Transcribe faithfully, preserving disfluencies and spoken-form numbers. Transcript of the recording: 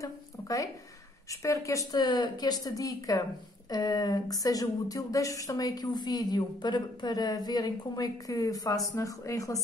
Ok? Espero que esta, que esta dica uh, que seja útil. Deixo-vos também aqui o vídeo para, para verem como é que faço na, em relação